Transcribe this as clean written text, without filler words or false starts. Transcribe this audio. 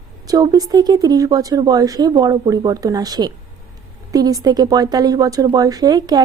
24 থেকে 30 বছর বয়সে বড় পরিবর্তন আসে। 30 থেকে 45 বছর বয়সে।